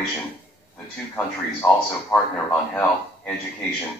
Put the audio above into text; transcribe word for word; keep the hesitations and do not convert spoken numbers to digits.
The two countries also partner on health, education,